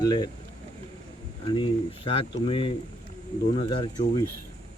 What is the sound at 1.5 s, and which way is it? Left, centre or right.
Speech, left.